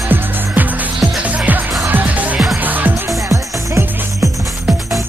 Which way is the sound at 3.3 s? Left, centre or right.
Right.